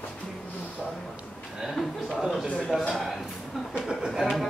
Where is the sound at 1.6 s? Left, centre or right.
Centre.